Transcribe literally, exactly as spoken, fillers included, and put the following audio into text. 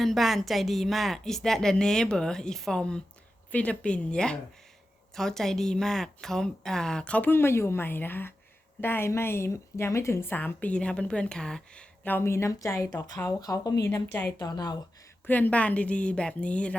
อนบ้านใจดีมาก Is that the neighbor is from Philippines, yeah? เขาใจดีมากเขาอ่าเขาเพิ่งมาอยู่ใหม่นะคะ ได้ไม่ยังไม่ถึง สาม ปีนะคะเพื่อนๆค่ะ เรามีน้ำใจต่อเขา เขาก็มีน้ำใจต่อเรา เพื่อนบ้านดีๆ แบบนี้